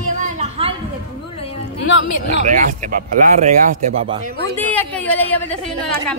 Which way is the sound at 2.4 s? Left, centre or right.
Right.